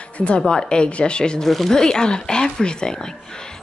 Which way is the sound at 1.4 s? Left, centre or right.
Centre.